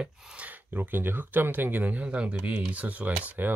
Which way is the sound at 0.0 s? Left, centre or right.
Centre.